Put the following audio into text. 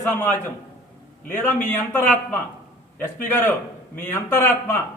సమాజం లేదా మీ అంతరాత్మ, ఎస్పీ గారు మీ అంతరాత్మ.